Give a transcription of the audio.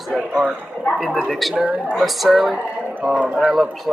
That aren't in the dictionary necessarily. And I love